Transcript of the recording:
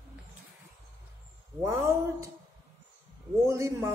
Wild woolly.